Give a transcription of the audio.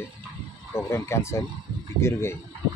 Programme cancel, गिर गए।